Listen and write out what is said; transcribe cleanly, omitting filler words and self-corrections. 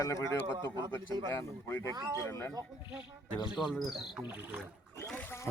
Video করতে ভুল করছেন কেন? ভুঁড়িটা একটু করে নেন। দিলাম তো অলরেডি।